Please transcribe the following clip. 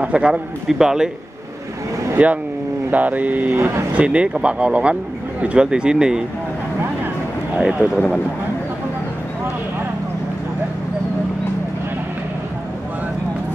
Sekarang dibalik, yang dari sini ke Pekalongan dijual di sini. Nah, itu teman-teman.